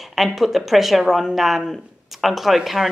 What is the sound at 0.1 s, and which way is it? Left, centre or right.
Speech, centre.